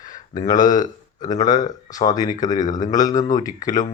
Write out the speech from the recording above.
നിങ്ങളെ സ്വാധീനിക്കുന്ന രീതിയിൽ നിങ്ങളിൽ നിന്ന് ഒരിക്കലും.